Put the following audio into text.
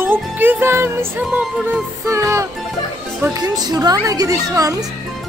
Çok güzelmiş ama burası. Bakın şuradan da giriş varmış.